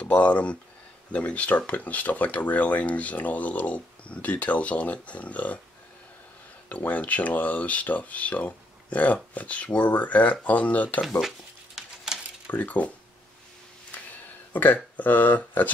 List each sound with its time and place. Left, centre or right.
0.0 s speech: left
6.7 s speech: left
11.1 s a sound: centre
12.4 s speech: left
14.5 s speech: left